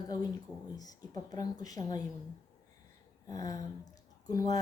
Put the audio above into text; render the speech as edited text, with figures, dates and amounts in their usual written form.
Gagawin ko is ipaprank ko siya ngayon. Kunwari.